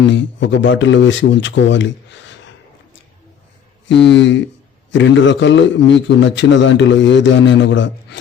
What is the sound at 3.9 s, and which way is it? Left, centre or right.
Speech, left.